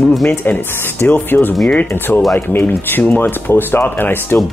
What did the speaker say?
Movement, and it still feels weird until like maybe 2 months post-op, and I still